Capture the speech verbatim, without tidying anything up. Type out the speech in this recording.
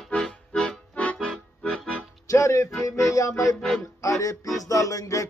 Ce-are femeia mai bun, are pizda lângă.